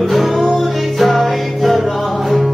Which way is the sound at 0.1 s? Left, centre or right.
Centre.